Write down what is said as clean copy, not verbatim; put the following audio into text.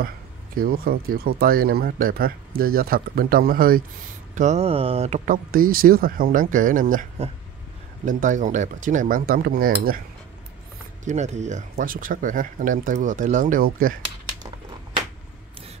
Kiểu khâu tay anh em ha, đẹp ha. Da thật bên trong nó hơi có tróc tróc tí xíu thôi, không đáng kể anh em nha. Lên tay còn đẹp. Chiếc này bán 800.000 nha. Chiếc này thì quá xuất sắc rồi ha, anh em tay vừa tay lớn đều ok.